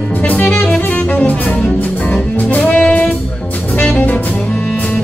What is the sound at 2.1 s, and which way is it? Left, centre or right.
Music, left.